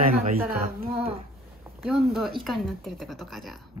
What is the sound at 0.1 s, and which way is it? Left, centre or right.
Speech, right.